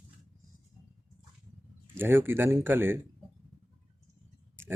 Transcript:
যাই হোক, ইদানিংকালে।